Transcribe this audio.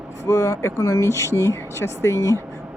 В економічній частині.